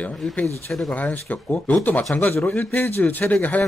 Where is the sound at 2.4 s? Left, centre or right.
Left.